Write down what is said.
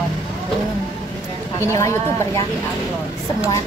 Inilah YouTuber ya. Semua.